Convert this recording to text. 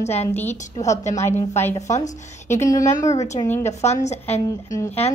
And date to help them identify the funds. You can remember returning the funds and